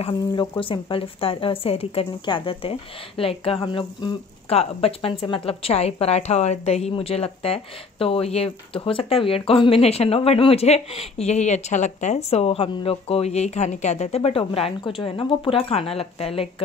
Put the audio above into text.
हम लोग को सिंपल इफ्तार सहरी करने की आदत है। लाइक हम लोग का बचपन से मतलब चाय पराठा और दही मुझे लगता है, तो ये तो हो सकता है वियर्ड कॉम्बिनेशन हो, बट मुझे यही अच्छा लगता है। सो हम लोग को यही खाने की आदत है। बट उमरान को जो है ना वो पूरा खाना लगता है, लाइक।